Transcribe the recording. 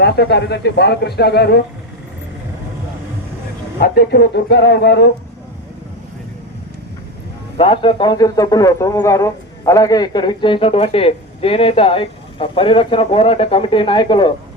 రాష్ట్ర కార్యదర్శి బాలకృష్ణ గారు, అధ్యక్షులు దుర్గారావు గారు, రాష్ట్ర కౌన్సిల్ సభ్యులు సోము గారు, అలాగే ఇక్కడ విచ్చేసినటువంటి చేనేత పరిరక్షణ పోరాట కమిటీ నాయకులు.